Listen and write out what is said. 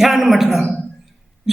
ध्यान म्हटलं.